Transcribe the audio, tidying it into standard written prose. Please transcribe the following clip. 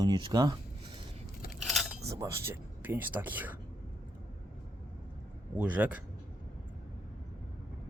Doniczka. Zobaczcie, 5 takich łyżek.